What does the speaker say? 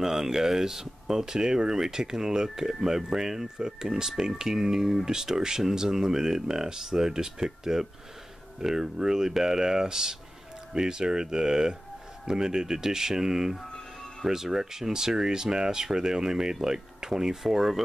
On, guys? Well, today we're going to be taking a look at my brand fucking spanking new Distortions Unlimited masks that I just picked up. They're really badass. These are the limited edition Resurrection series masks where they only made like 24 of